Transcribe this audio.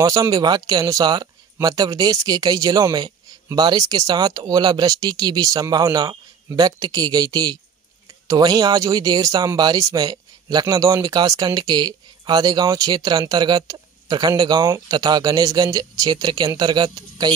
मौसम विभाग के अनुसार मध्य प्रदेश के कई जिलों में बारिश के साथ ओलावृष्टि की भी संभावना व्यक्त की गई थी। तो वहीं आज हुई देर शाम बारिश में लखनादौन विकासखंड के आधे गांव क्षेत्र अंतर्गत प्रखंड गांव तथा गणेशगंज क्षेत्र के अंतर्गत कई